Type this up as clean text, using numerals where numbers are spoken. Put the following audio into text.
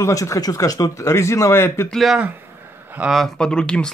Значит, хочу сказать, что резиновая петля, а по другим